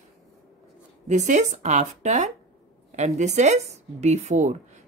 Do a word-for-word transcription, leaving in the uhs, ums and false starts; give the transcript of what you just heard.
This is after and this is before.